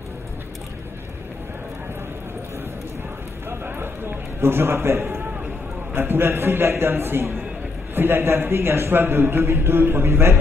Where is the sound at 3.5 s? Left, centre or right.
Right.